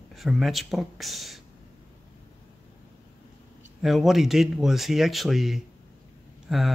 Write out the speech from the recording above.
From Matchbox. Now what he did was he actually